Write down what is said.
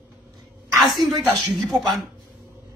Asi ndoita zviripo pano.